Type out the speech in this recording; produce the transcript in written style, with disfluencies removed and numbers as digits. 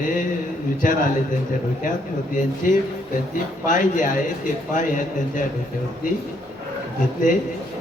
विचार आले त्यांच्या डोक्यात, व त्यांचे पाय जे आहे ते पाय त्यांच्या डोक्यावरती घेतले.